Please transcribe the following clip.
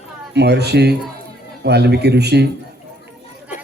Maharshi Valmiki Rishi.